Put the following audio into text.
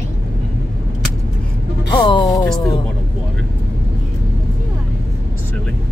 Oh. It's still a bottle of water. Silly.